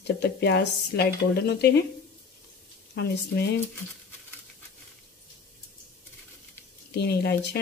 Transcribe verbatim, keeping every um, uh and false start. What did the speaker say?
जब तक प्याज लाइट गोल्डन होते हैं हम इसमें तीन इलायचियाँ।